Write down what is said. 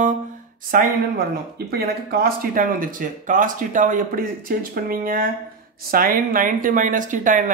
சைனுன்னு வரணும். இப்போ எனக்கு காஸ் டீட்டான்னு வந்துருச்சு. காஸ் டீட்டாவை எப்படி சேஞ்ச் பண்ணுவீங்க? Sign 90 minus theta என்ன?